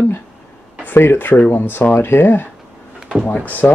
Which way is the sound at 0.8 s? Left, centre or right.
Left.